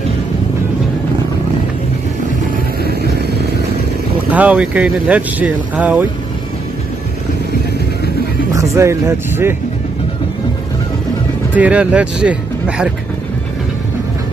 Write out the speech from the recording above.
القهاوي كاين لهاد الجهة، القهاوي، الخزاين لهاد الجهة، ال terrain لهاد الجهة، المحرك.